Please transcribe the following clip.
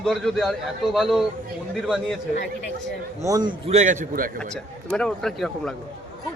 সৌন্দর্য আর এত ভালো মন্দির বানিয়েছে, মন জুড়ে গেছে পুরো একেবারে। আচ্ছা, তো ম্যাডাম আপনার কীরকম লাগলো? খুব।